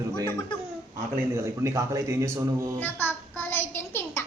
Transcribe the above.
Reuben, ఆకలి అయింది కదా, ఇప్పుడు నీకు ఆకలి అయితే ఏం చేస్తావు నువ్వు? నాకు ఆకలి అయితే తింటా.